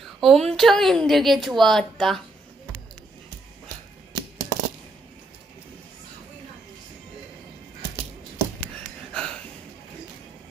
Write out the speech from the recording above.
엄청 힘들게 좋아했다.